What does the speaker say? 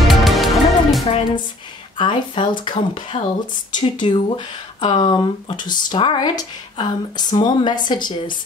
Hi, my lovely friends. I felt compelled to do or to start small messages.